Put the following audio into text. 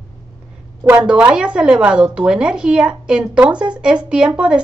Cuando hayas elevado tu energía, entonces es tiempo de